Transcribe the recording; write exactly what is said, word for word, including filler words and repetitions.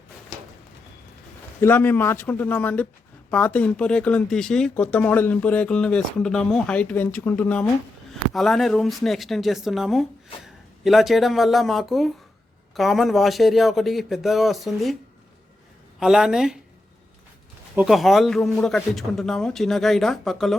ఇలా మేము మార్చుకుంటున్నామండి. పాత ఇనుప రేకులను తీసి కొత్త మోడల్ ఇనుప రేకులను వేసుకుంటున్నాము. హైట్ పెంచుకుంటున్నాము. అలానే రూమ్స్ని ఎక్స్టెండ్ చేస్తున్నాము. ఇలా చేయడం వల్ల మాకు common wash area ఒకటి పెద్దగా వస్తుంది. అలానే ఒక హాల్ రూమ్ కూడా కట్టించుకుంటున్నాము చిన్నగా ఇక్కడ పక్కలో.